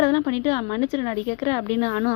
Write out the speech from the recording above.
அதெல்லாம் பண்ணிட்டு மன்னிச்சிரு நடி கேட்குற அப்படின்னு அனு.